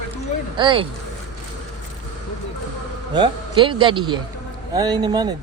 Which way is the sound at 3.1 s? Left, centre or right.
Centre.